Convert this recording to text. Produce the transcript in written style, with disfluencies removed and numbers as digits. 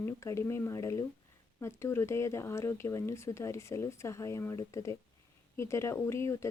ಕಡಿಮೆ ಮಾಡಲು ಮತ್ತು ಹೃದಯದ ಆರೋಗ್ಯವನ್ನು ಸುಧಾರಿಸಲು ಸಹಾಯ ಮಾಡುತ್ತದೆ. ಇದರ ಉರಿಯೂತದ.